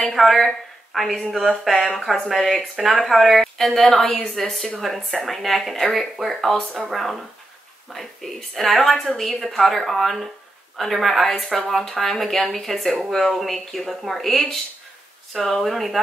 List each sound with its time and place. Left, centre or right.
0.0 s a woman's voice: centre
1.3 s a sound: centre
1.6 s speech: centre